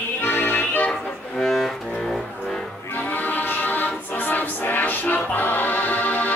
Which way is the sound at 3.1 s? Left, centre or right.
Left.